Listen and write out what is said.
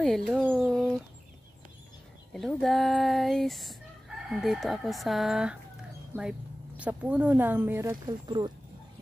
Hello. Hello guys. Nandito ako sa puno ng miracle fruit.